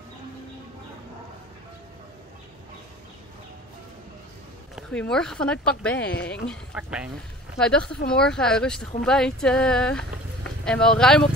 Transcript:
Goedemorgen vanuit Pakbeng. Pakbeng. Wij dachten vanmorgen rustig ontbijten en wel ruim op